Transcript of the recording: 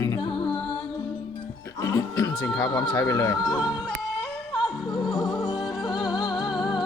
สินค้าพร้อมใช้ไปเลย